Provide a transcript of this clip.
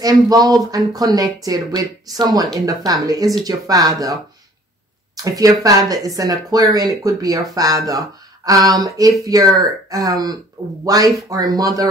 Involved and connected with someone in the family. Is it your father? If your father is an Aquarian, it could be your father. If your wife or mother